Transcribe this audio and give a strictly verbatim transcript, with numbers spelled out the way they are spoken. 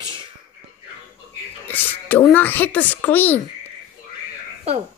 Do not hit the screen. Oh.